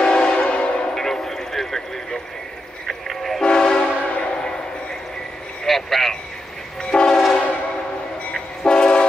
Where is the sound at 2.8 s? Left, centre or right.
Centre.